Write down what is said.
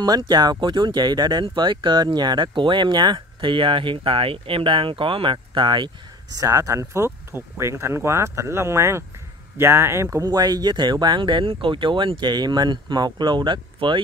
Mến chào cô chú anh chị đã đến với kênh nhà đất của em nha. Thì hiện tại em đang có mặt tại xã Thạnh Phước thuộc huyện Thạnh Hóa, tỉnh Long An. Và em cũng quay giới thiệu bán đến cô chú anh chị mình một lô đất với